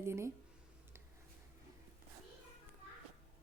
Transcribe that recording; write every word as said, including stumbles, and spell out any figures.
ಇದ್ದೀನಿ.